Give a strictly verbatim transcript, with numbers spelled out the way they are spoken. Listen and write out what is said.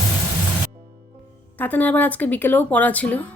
তাতানের আবার আজকে বিকেলেও পড়া ছিল।